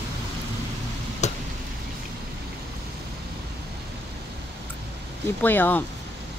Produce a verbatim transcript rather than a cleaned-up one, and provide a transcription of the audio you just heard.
이뻐요.